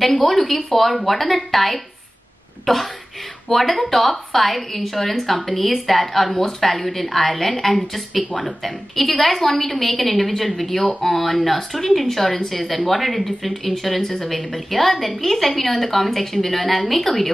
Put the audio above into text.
Then go looking for what are the top 5 insurance companies that are most valued in Ireland and just pick one of them. If you guys want me to make an individual video on student insurances and what are the different insurances available here, then please let me know in the comment section below and I'll make a video.